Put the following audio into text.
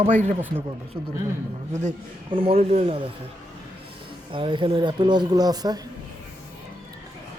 সবাই এটা পছন্দ করবে 14 যদি কোনো মডেল না দেখে। আর এখানে অ্যাপেল ওয়াচগুলো আছে।